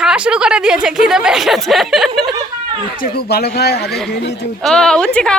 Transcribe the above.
খাওয়া শুরু করে দিয়েছে, খিদে পেয়ে গেছে। উচ্ছে খুব ভালো খায়, আগে খেয়ে নিয়েছে। ও উচ্ছে খাওয়া।